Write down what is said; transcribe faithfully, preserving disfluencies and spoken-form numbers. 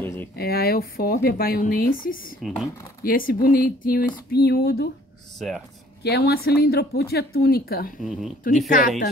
É a Euphorbia baionensis. Uhum. E esse bonitinho espinhudo. Certo. Que é uma Cylindropuntia túnica. Uhum. Tunicata,